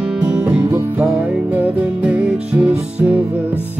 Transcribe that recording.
We were flying Mother Nature's silver.